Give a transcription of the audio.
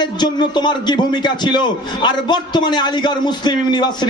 জন্য তোমার কি ভূমিকা ছিল, আর বর্তমানে আলিগড় মুসলিম ইউনিভার্সিটি।